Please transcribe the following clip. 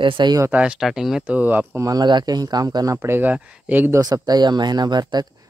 ऐसा ही होता है स्टार्टिंग में, तो आपको मन लगा के ही काम करना पड़ेगा 1-2 सप्ताह या महीना भर तक।